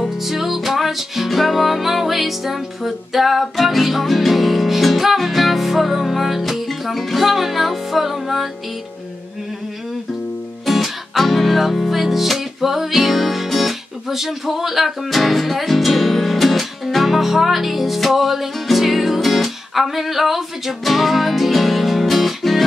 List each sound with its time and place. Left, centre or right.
0.2 s music: centre
10.6 s music: centre